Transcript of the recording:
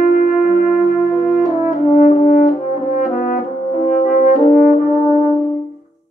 (no speech)